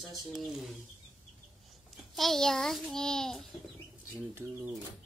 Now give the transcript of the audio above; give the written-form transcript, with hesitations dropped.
Sini. Iya, nih. Sini dulu.